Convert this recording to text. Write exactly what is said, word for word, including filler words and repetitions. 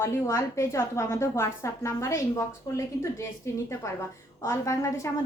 ওয়াল page অথবা আমাদের WhatsApp নাম্বারে ইনবক্স করলে কিন্তু ড্রেসটি নিতে পারবা। অল বাংলাদেশে আমাদের।